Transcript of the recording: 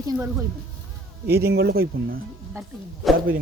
ತಿಂಗಳು ಕೊಯ್ಪುಂಡು. ಈ ತಿಂಗಳು ಕೊಯ್ಪುಣ್ಣ? ಬರ್ಪಿ ತಿಂಗಳು. ಬರ್ಪಿ.